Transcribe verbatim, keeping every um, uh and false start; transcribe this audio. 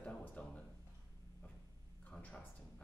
That was down of contrasting.